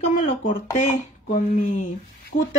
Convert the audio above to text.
Como lo corté con mi cúter.